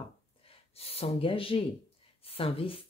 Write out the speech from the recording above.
S'engager, s'investir.